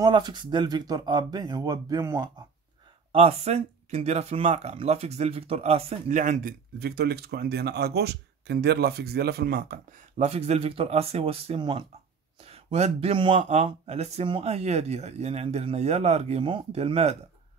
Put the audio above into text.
هو l'affixe ديال ال vecteur AB؟ هو B moins A. AC كنديرها في المقام. L'affixe ديال ال vecteur AC اللي عندي، ال vecteur اللي كتكون عندي هنا à gauche، كندير l'affixe ديالها في المقام. L'affixe ديال ال vecteur AC هو C moins A، وهاد B moins A على C moins A هي هادي. يعني عندي هنايا l'argument ديال ماذا؟